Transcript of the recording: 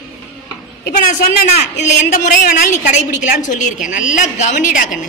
இப்போ நான் சொன்னேன்னா இதுல எந்த முறையை வேணாலும் நீ கடைபிடிக்கலாம்னு சொல்லியிருக்கேன். நல்லா கவனிடா கண்ணு.